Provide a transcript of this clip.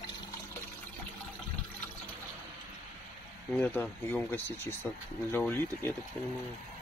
Это емкости чисто для улиток, я так понимаю.